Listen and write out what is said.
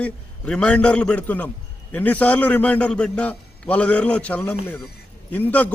రిమైండర్లు పెడుతున్నాం. ఎన్నిసార్లు రిమైండర్లు పెట్టినా వాళ్ళ దగ్గరలో చలనం లేదు. ఇంత.